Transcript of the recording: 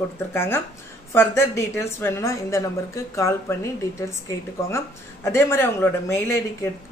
கொடுத்துருக்காங்க. Further details வேணும்னா இந்த நம்பருக்கு கால் பண்ணி டீட்டெயில்ஸ் கேட்டுக்கோங்க. அதே மாதிரி அவங்களோட மெயில் ஐடி.